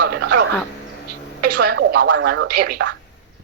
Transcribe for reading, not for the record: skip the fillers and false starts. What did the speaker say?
ဟုတ်တယ်နော်အဲ့တော့ x1, y1 လို့ထည့်ပေးပါ။